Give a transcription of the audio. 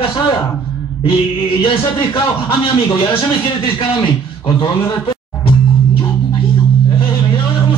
Casada. Y ya se ha triscado a mi amigo y ahora se me quiere triscar a mí. Con todo mi respeto. Yo, mi marido. Mira ahora cómo.